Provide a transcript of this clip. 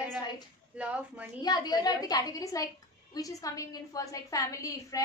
Right. Love, money. Yeah, there are the categories like which is coming in first, like family, friends.